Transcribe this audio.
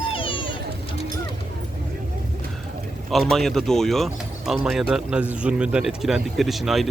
Almanya'da doğuyor. Almanya'da Nazi zulmünden etkilendikleri için aile.